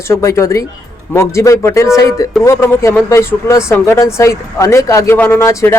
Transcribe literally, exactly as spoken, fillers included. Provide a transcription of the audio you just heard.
અશોકભાઈ ચૌધરી, મોગજીભાઈ પટેલ સહિત પૂર્વ પ્રમુખ હેમંતભાઈ શુક્લ, સંગઠન સહિત અનેક આગેવાનોના છેડા.